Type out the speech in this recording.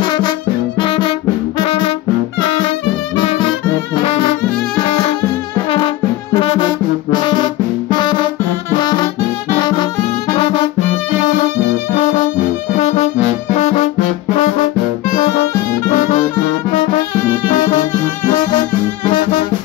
(no speech)